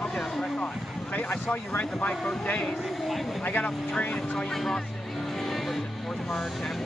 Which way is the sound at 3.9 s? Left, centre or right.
Left.